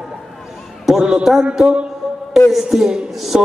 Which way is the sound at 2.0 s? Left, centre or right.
Centre.